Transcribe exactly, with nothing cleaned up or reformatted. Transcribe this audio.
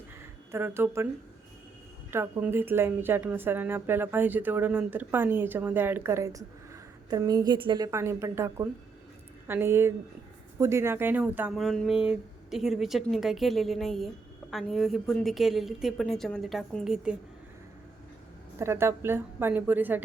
तर तो पण टाकून घेतला आहे मी चाट मसाला. आणि आपल्याला पाहिजे तेवढं नंतर पाणी याच्यामध्ये ॲड करायचं. तर मी घेतलेले पाणी पण टाकून, आणि पुदिना काही नव्हता म्हणून मी हिरवी चटणी काही केलेली नाही आहे, आणि ही बुंदी केलेली ती पण ह्याच्यामध्ये टाकून घेते. तर आता आपलं पाणीपुरीसाठी.